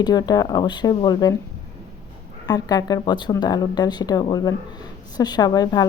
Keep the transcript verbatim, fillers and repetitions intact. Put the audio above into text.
ভিডিওটা অবশ্যই বলবেন, আর কার কার পছন্দ আলুর ডাল সেটাও বলবেন। সো সবাই ভালো।